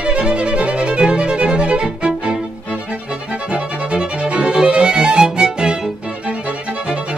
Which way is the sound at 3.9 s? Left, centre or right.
Right.